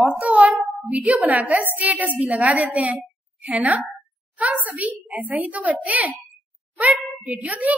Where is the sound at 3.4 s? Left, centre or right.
Right.